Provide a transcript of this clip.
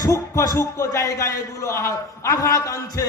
সূক্ষ্ম সূক্ষ্ম জায়গায় এগুলো আঘাত আনছে।